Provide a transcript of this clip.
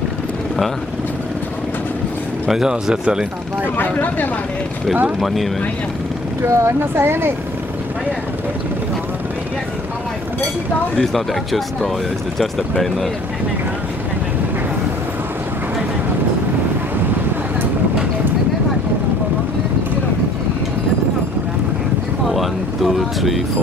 Huh? My son was just selling. Very good money, man. 20ရက်နေ့ This is not the actual store, yeah, it's just the banner. 1, 2, 3, 4.